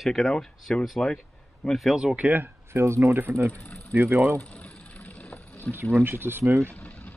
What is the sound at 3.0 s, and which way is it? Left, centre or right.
Speech, right.